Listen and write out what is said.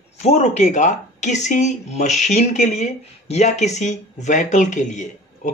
वो रुकेगा किसी मशीन के लिए या किसी व्हीकल के लिए।